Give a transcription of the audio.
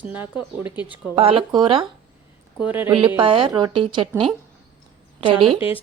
దాకా ఉడికించుకోవాలి. పాలకూర కూర ఉల్లిపాయ రోటీ చట్నీ రెడీ. టేస్ట్.